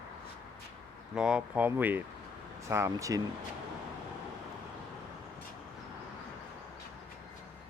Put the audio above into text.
ล้อพร้อมเวท 3 ชิ้น